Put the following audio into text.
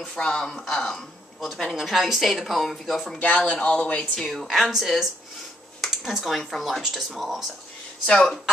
From, well, depending on how you say the poem, if you go from gallon all the way to ounces, that's going from large to small also. So.